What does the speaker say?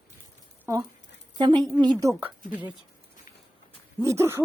О, це мій dog біжить. Мій дружок.